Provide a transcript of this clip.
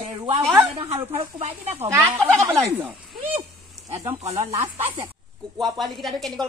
ৰোৱা উঠালে একদম সাৰু ফাৰু কোবাই দিবা আকৌ। কাক কথা ক'বলৈ আহিছ? একদম কলৰ লাজ পাইছে। কুকুৰা পোৱালিকেইটানো কেনেকৈ।